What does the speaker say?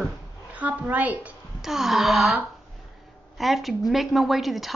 Top right. Ah. I have to make my way to the top.